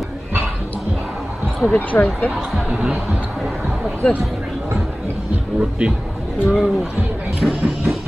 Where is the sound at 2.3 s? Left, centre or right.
Centre.